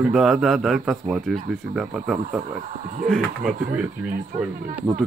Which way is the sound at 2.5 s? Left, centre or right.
Right.